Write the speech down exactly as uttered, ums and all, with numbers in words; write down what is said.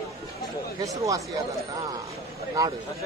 ಹೆಸರುವಾಸಿಯಾದಂತಹ ನಾಡು.